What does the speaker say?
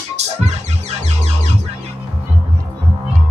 (no speech)